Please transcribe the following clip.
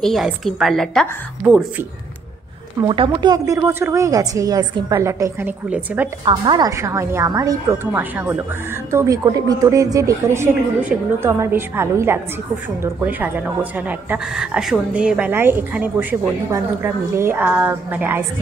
এই আইসক্রিম পার্লারটা বরফি। মোটামুটি 1-1.5 বছর হয়ে গেছে এই আইসক্রিম পার্লারটা এখানে খুলেছে, বাট আমার আসা হয়নি, আমার এই প্রথম আসা হলো। তো ভিতরের যে ডেকোরেশনগুলো সেগুলো তো আমার বেশ ভালোই লাগছে, খুব সুন্দর করে সাজানো গোছানো একটা। আর সন্ধেবেলায় এখানে বসে বন্ধু বান্ধবরা মিলে মানে আইসক্রিম।